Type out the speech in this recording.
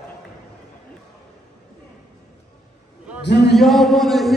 Do y'all want to